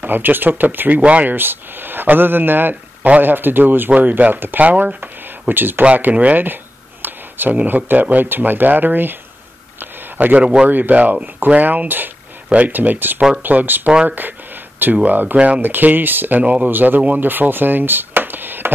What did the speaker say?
I've just hooked up three wires. Other than that, all I have to do is worry about the power, which is black and red. So I'm going to hook that right to my battery. I got to worry about ground, right, to make the spark plug spark, to ground the case, and all those other wonderful things.